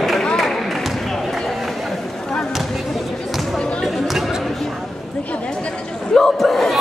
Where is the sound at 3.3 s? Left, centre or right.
Centre.